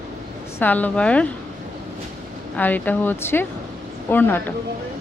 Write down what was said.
সালোয়ার, আর এটা হচ্ছে ওড়নাটা।